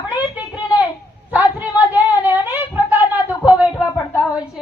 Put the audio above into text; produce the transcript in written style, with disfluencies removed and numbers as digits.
આપણી જ દીકરીને સાસરીમાં જઈ અને અનેક પ્રકારના દુઃખો વેઠવા પડતા હોય છે.